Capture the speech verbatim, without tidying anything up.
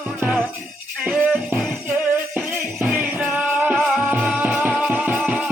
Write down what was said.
చేతికే చిక్కినా.